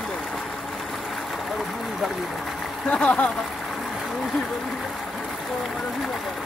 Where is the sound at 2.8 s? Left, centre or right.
Left.